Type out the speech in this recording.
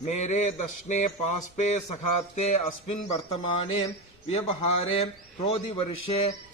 मेरे दर्शने पास्पे सखाब्दे अस्मिन् वर्तमाने व्यवहारे क्रोधिवर्षे।